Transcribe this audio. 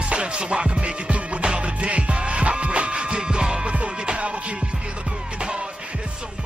Strength so I can make it through another day. I pray, dear God, with all your power, can you heal a broken heart? It's so